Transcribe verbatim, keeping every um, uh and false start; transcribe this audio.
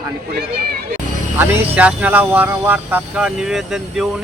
आणि पुढे आम्ही शासनाला वारंवार तात्काळ निवेदन देऊन.